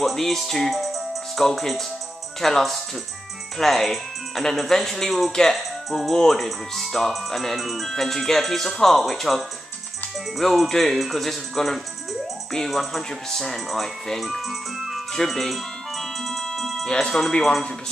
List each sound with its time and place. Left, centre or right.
0.0 s speech: centre
16.8 s speech: centre